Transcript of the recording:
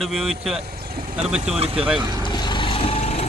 ഉപയോഗിച്ച് നിർമ്മിച്ച ഒരു ചിറയുണ്ട്.